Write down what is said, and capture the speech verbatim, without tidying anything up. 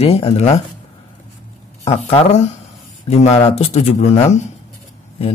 Adalah akar lima ratus tujuh puluh enam ya.